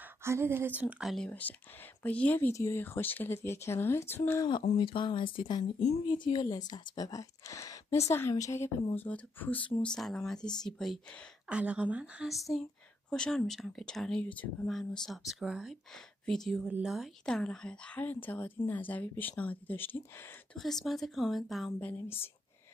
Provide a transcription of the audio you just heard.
حال دلتون عالی باشه. با یه ویدیوی خوشگل دیگه کنارتونم و امیدوارم از دیدن این ویدیو لذت ببرید. مثل همیشه اگه به موضوعات پوست، مو، سلامتی، زیبایی علاقه‌مند هستین، خوشحال می‌شم که channel یوتیوب من رو subscribe، ویدیو like، در نهایت هر انتقادی، نظری، پیشنهادی داشتین تو قسمت کامنت برام بنویسین.